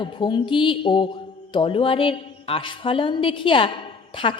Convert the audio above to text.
ভঙ্গি ও তলোয়ারের আস্ফালন দেখিয়া।